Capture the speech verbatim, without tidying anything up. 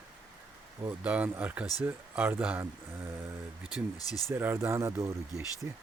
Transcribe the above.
O dağın arkası Ardahan. Bütün sisler Ardahan'a doğru geçti.